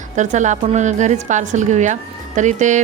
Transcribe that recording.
तर चला आपण घरीच पार्सल घेऊया. तर इथे.